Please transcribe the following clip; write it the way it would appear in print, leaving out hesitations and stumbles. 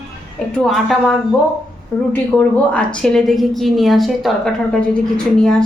একটু আটা মাখবো, রুটি করব, আর ছেলে দেখি কি নিয়ে আসে, তরকা টরকা যদি কিছু নিয়ে আসে।